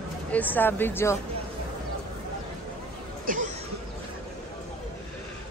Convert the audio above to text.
It's a video.